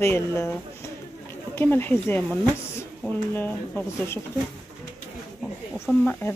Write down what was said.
كيما الحزام النص والغزو شفتوا، وفما.